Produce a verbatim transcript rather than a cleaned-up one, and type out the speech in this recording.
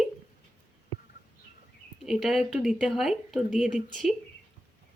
এটা একটু দিতে হয়, তো দিয়ে দিচ্ছি।